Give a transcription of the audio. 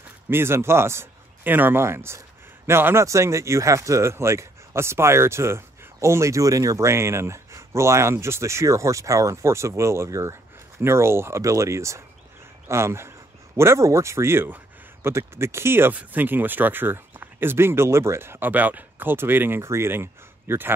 mise en place in our minds. Now, I'm not saying that you have to like aspire to only do it in your brain and rely on just the sheer horsepower and force of will of your neural abilities. Whatever works for you. But the key of thinking with structure is being deliberate about cultivating and creating your